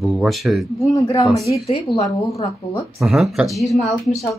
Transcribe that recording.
Бул вообще. Буну граммы литый, булар оорураак болот. 20, 66.